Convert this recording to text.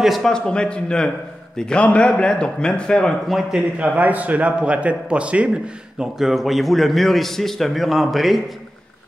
L'espace pour mettre des grands meubles, hein, donc même faire un coin de télétravail, cela pourrait être possible. Donc, voyez-vous, le mur ici, c'est un mur en briques.